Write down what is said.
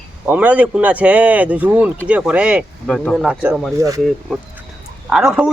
আমরা যে কোন আছে দুজন কি যে করে। নাচটা মারিয়া ফির। আরো খাবো।